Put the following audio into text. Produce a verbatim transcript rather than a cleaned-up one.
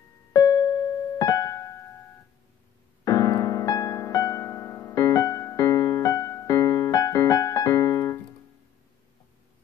(no speech)